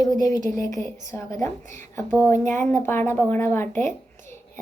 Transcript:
പുതിയ വീട്ടിലേക്ക് സ്വാഗതം. അപ്പോൾ ഞാൻ ഇന്ന് പാടാൻ പോകുന്ന പാട്ട്.